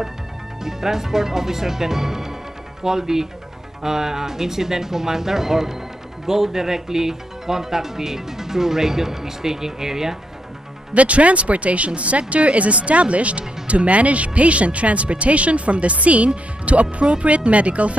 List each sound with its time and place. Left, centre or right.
0.7 s speech: centre
10.9 s speech: right
16.8 s speech: right
17.5 s speech: right